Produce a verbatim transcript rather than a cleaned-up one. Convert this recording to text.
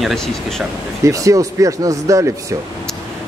Российской шахматной федерации. И все успешно сдали все?